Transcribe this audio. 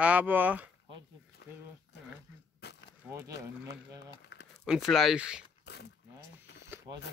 Aber. Heute Grillwurst zum Essen. Brote und Nürnberger. Und Fleisch. Und Fleisch.